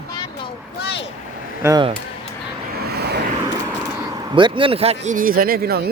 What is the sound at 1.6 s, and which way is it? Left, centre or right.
Speech, centre.